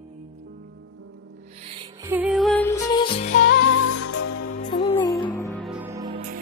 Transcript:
一吻之间的你。